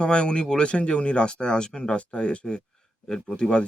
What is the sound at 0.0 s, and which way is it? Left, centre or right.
Speech, centre.